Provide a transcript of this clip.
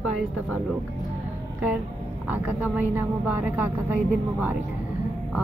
22 दफ़ा लोग। खैर, आका का महीना मुबारक, आका का ये दिन मुबारक।